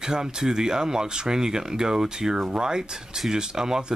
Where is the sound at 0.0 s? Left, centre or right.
Right.